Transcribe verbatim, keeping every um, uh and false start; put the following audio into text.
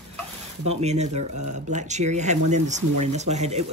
I bought me another uh, black cherry. I had one of them this morning. That's why I had it.